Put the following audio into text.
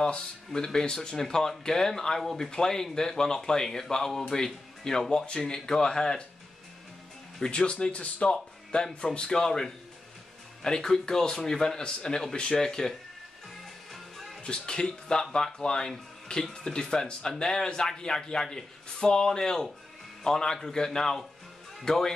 With it being such an important game, I will be playing it, well, not playing it, but I will be, you know, watching it go ahead. We just need to stop them from scoring. Any quick goals from Juventus and it'll be shaky. Just keep that back line, keep the defence. And there's Aggie, Aggie, Aggie. 4-0 on aggregate now. Going